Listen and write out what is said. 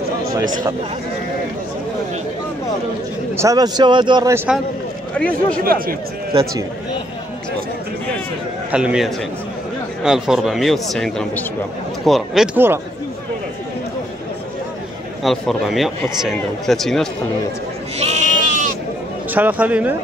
الله يسخر. شحال باش مشاو هادو الرئيس؟ شحال؟ 30. بحال 200. 1490 درهم باش تباعوا. ذكوره غير ذكوره. 1490 درهم، 30000 بحال 200. شحال خلينا؟